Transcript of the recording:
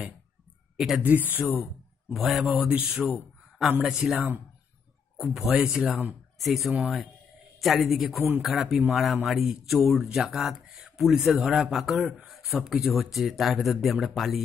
এটা দৃশ্য, ভয়াবহ দৃশ্য। আমরা ছিলাম, খুব ভয়ে ছিলাম সেই সময়। চারিদিকে খুন খারাপি, মারামারি, চোর ডাকাত, পুলিশে ধরা পাকড়, সব কিছু হচ্ছে। তার ভেতর দিয়ে আমরা পালিয়ে।